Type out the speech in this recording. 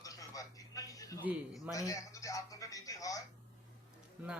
হইবো আর কি। জি, মানে তাহলে এখন যদি 8 ঘন্টা ডিউটি হয়। না।